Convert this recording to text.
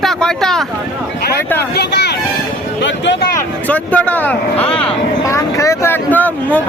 কয়টা কয়টা? 14টা। পান খেয়ে তো একদম মুখ।